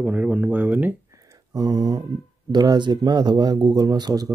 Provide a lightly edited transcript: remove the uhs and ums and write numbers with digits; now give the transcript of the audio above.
भनेर भन्नुभयो भने दराज एपमा अथवा गुगलमा सर्च।